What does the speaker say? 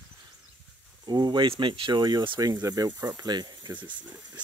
Always make sure your swings are built properly, because it's